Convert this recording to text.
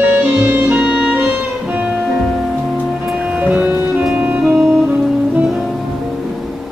가만히.